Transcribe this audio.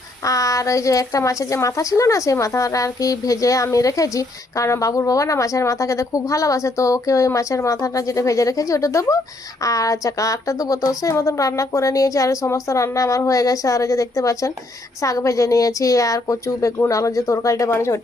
আর ওই যে একটা মাছের যে মাথা ছিল না, সেই মাথাটা আর কি ভেজে আমি রেখেছি, কারণ বাবুর বাবা না মাছের মাথা খেতে খুব ভালোবাসে, তো ওকে ওই মাছের মাথাটা যেটা ভেজে রেখেছি ওটা দেবো, আর চাকা একটা দেবো। তো সেই মতন রান্না করে নিয়েছি। আর সমস্ত রান্না আমার হয়ে গেছে। আর এই যে দেখতে পাচ্ছেন শাক ভেজে নিয়েছি, আর কচু বেগুন আলু যে তরকারিটা বানিয়েছি।